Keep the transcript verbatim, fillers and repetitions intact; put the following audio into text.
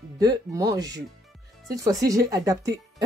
de mon jus. Cette fois-ci, j'ai adapté.